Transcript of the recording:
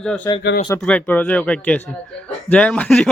જો શેર કરો, સબસ્ક્રાઇબ કરો, જો કંઈક કહે છે. જય.